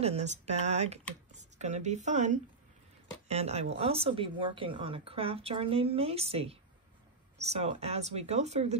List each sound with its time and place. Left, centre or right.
0.0 s a woman's voice: right